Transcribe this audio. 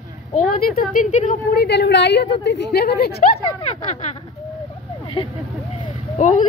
ओ दिन तो तीन तीन गो पूरी देल उड़ाइयो तो तीन तीन गो। ओ।